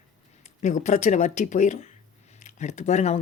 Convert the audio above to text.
நீங்கள் பிரச்சனை வற்றி போயிடும். அடுத்து பாருங்க, அவங்க.